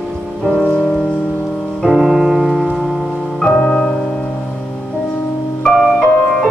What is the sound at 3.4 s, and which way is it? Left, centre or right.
Music, centre.